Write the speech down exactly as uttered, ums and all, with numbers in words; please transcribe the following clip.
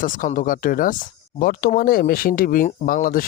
Khandakar traders. বর্তমানে এই মেশিনটি বাংলাদেশ।